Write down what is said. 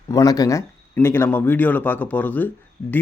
வணக்கங்க. இன்றைக்கி நம்ம வீடியோவில் பார்க்க போகிறது.